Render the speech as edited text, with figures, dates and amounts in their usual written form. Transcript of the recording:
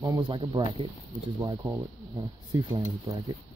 Almost like a bracket, which is why I call it a C-flange bracket.